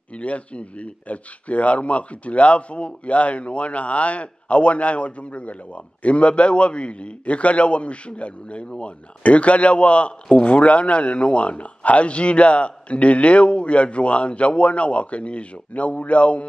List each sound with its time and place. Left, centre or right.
0.1 s a man's voice: left